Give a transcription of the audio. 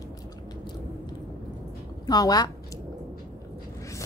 Ngon quá.